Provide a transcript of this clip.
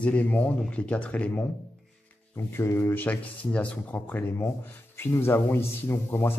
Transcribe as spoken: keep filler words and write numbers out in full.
éléments, donc les quatre éléments. Donc euh, chaque signe a son propre élément. Puis nous avons ici, donc on commence.